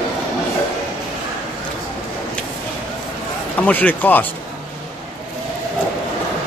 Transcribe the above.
How much did it cost?